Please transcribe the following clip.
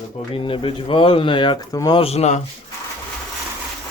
To powinny być wolne, jak to można.